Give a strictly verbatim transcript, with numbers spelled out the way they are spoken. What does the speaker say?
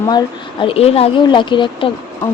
আমার আর এর আগেও লাকির একটা।